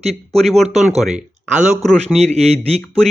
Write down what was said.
পরিবর্তন করে। আলোক রশ্মির এই দিক।